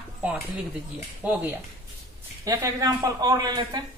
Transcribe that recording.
5 लिख दीजिए, हो गया। एक एग्जाम्पल और ले लेते हैं।